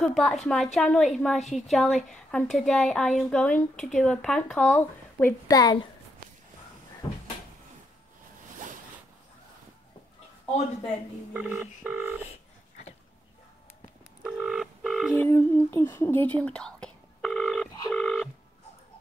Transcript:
Welcome back to my channel, it's Marshy Jolly, and today I am going to do a prank call with Ben. Odd Ben, do you mean? You're just talking.